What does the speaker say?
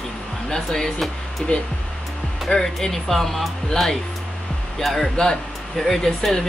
Things, man. That's why you see, if you hurt any form of life, you hurt God. If you hurt yourself,